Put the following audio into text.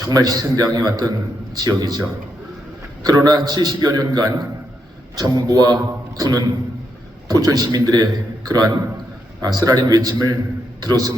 정말 희생당해 왔던 지역이죠. 그러나 70여 년간 정부와 군은 포천 시민들의 그러한 쓰라린 외침을 들었습니다.